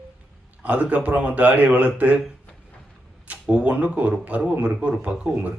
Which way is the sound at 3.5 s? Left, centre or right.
Right.